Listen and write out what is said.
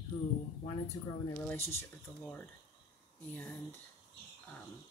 who wanted to grow in their relationship with the Lord. And